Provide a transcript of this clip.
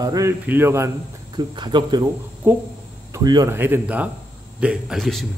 빌려간 그 가격대로 꼭 돌려놔야 된다. 네, 알겠습니다.